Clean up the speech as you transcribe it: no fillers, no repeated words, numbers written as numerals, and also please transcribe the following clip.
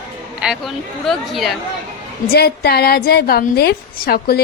এখন পুরো ঘিরা। জয় তারা, জয় বামদেব। সকলে।